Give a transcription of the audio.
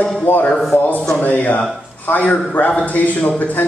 Water falls from a higher gravitational potential.